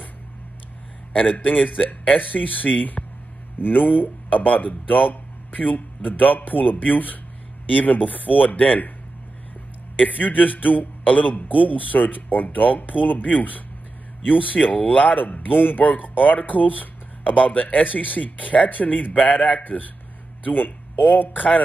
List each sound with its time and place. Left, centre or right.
1.2 s speech: left
9.9 s speech: left